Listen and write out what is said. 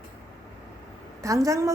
당장.